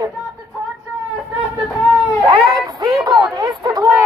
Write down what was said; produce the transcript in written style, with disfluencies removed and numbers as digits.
Stop the torture! Stop the pain! Eric Ziebold is to blame.